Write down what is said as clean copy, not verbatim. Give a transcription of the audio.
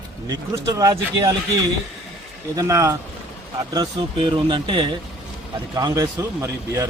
నికృష్ట రాజకీయాలకి ఏదన్నా అడ్రస్ పేరు ఉందంటే అది కాంగ్రెస్ మరియు బీఆర్ఎస్.